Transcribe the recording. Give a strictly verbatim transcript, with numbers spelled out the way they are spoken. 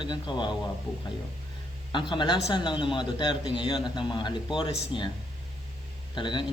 Talagang kawawa po kayo. Ang kamalasan lang ng mga Duterte ngayon at ng mga alipores niya, talagang.